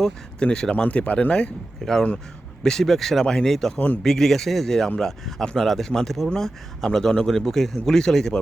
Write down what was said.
তিনি সেটা মানতে পারে নাই, কারণ বেশিরভাগ সেনাবাহিনী তখন বিগড়ে গেছে যে আমরা আপনার আদেশ মানতে পারবো না, আমরা জনগণের বুকে গুলি চালাইতে পারবো।